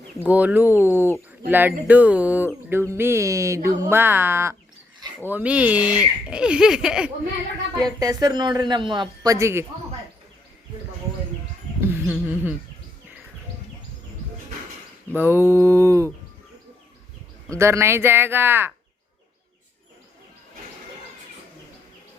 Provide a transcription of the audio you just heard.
Goal, laddu, ಡುಮ್ಮಿ, ಡುಮ್ಮ, ಓಮಿ. ಎಷ್ಟು ಹೆಸರು ನೋಡ್ರಿ ನಮ್ಮ ಅಪ್ಪಾಜಿಗೆ. ಬೌ, उधर नहीं जाएगा.